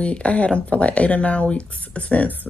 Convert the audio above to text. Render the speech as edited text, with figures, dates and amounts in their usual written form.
I had them for like 8 or 9 weeks since